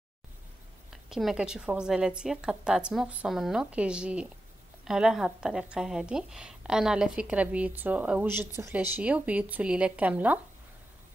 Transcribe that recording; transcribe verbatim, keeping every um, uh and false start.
كما كتشوفوا غزالاتي قطعت morceau منه كيجي على هاد الطريقة هذه. أنا على فكرة بيتو وجدته في العشية وبيتو ليلة كاملة.